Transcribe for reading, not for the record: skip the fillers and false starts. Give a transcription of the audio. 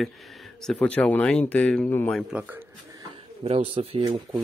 Se făceau înainte, nu mai îmi plac. Vreau să fie.